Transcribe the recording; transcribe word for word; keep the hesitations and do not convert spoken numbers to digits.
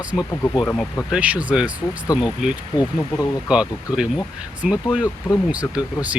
Ми поговоримо про те, що З С У встановлюють повну блокаду Криму з метою примусити Росію.